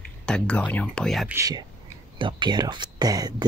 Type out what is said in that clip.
Tak gonią pojawi się dopiero wtedy.